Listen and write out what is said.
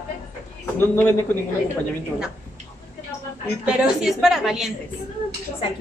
No, no viene con ningún acompañamiento, ¿verdad? No. Pero sí es para valientes. O sea,